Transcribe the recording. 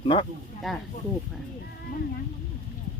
เนาะ จ้า ธูปค่ะ